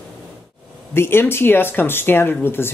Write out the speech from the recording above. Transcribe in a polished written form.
The MTS comes standard with this